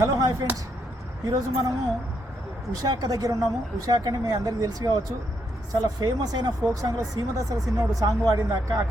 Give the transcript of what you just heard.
Hello hi friends, ఈరోజు మనము ఉషాక్క దగ్గర ఉన్నాము. ఉషాక్కని మీ అందరికీ తెలిసి కావచ్చు. చాలా ఫేమస్ అయిన ఫోక్ సాంగ్లో సీమ దసరా సిన్నోడు సాంగ్ వాడింది అక్క.